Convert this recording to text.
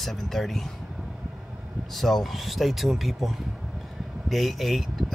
7:30. So stay tuned, people. Day 8.